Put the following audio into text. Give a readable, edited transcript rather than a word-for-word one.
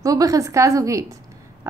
והוא בחזקה זוגית.